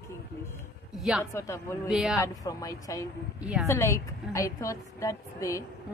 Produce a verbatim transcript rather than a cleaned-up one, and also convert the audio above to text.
English. Yeah. That's what I've always They are- heard from my childhood. Yeah. So like I thought that's the.